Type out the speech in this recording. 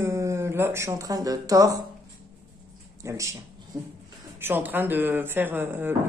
Là, je suis en train de... Thor. Il y a le chien. Je suis en train de faire.